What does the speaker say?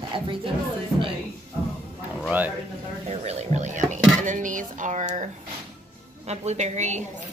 The everything seasoning. All right. They're really, really yummy. And then these are my blueberry.